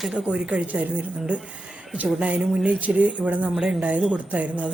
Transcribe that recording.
ഒക്കെ കോരി കഴിച്ചായിരുന്നു ഇരുന്നുണ്ട്. ഇച്ചുകൂട്ടൻ അതിന് മുന്നേ ഇച്ചിരി ഇവിടെ നമ്മുടെ ഉണ്ടായത് കൊടുത്തായിരുന്നു. അത്.